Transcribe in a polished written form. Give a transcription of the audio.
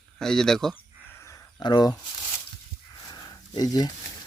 এই যে দেখো, আরও এই যে।